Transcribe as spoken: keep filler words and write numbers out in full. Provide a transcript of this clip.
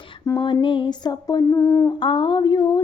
મને સપનું આવ્યું.